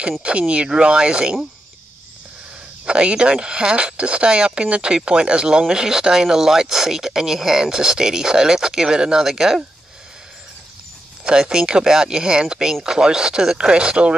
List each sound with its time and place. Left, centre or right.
0.2 s speech: right
2.8 s speech: right
11.2 s speech: centre